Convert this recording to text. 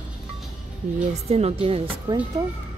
Y este no tiene descuento.